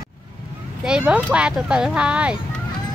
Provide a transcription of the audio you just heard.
Đi bước qua từ từ thôi.